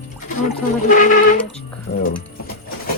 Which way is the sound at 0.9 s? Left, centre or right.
Left.